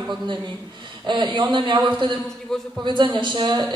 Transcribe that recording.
Wodnymi. I one miały wtedy możliwość wypowiedzenia się.